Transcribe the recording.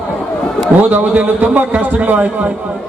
ಹೋದ ಅವಧಿಯಲ್ಲಿ ತುಂಬಾ ಕಷ್ಟಗಳು ಆಯ್ತು.